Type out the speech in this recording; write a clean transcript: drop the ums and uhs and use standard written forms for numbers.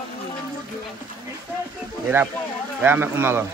Yeah, that, where I make mama go?